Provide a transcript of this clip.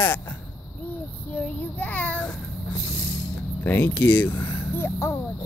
Here you go. Thank you. Eat all of it.